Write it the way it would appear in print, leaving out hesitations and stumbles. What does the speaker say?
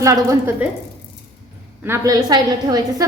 लाडू बनतात ते. आणि आपल्याला साईडला ठेवायचे.